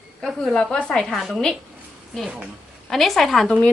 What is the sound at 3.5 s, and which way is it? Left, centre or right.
Speech, left.